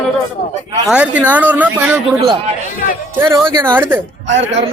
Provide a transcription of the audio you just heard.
1400னா final கொடுக்கலாம். சரி, ஓகேண்ணா. அடுத்து.